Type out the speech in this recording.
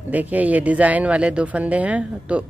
देखिए ये डिज़ाइन वाले दो फंदे हैं, तो।